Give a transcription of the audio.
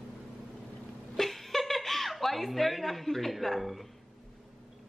Why are you staring at me like that?